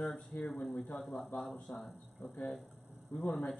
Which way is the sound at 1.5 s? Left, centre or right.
Left.